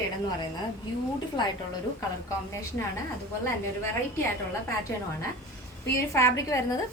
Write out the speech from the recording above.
എന്ന് പറയുന്നത് ബ്യൂട്ടിഫുൾ ആയിട്ടുള്ളൊരു കളർ കോമ്പിനേഷൻ ആണ്. അതുപോലെ തന്നെ ഒരു വെറൈറ്റി ആയിട്ടുള്ള പാറ്റേണുമാണ്. അപ്പോൾ ഈ ഒരു ഫാബ്രിക് വരുന്നത്